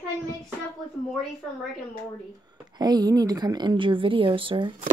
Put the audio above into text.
Kind of mixed up with Morty from Rick and Morty. Hey, you need to come end your video, sir.